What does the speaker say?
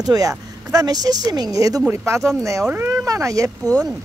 조야. 그 다음에 시시밍 얘도 물이 빠졌네. 얼마나 예쁜.